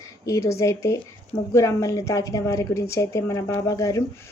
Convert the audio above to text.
ఈరోజైతే ముగ్గురు అమ్మల్ని తాకిన వారి గురించి అయితే మన బాబాగారు.